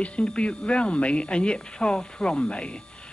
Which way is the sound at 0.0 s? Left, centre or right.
Left.